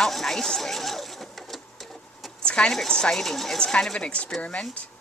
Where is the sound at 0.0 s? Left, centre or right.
Centre.